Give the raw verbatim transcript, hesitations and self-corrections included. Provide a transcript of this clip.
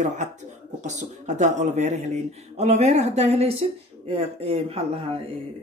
Cad ku qaso haddaa aloe vera helayn. Aloe vera haddaa helaysid, maxaa la dhahaa.